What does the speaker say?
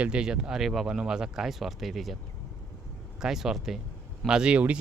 त्याच्यात. अरे बाबांनो, माझा काय स्वार्थ आहे त्याच्यात? काय स्वार्थ आहे माझं? एवढीच.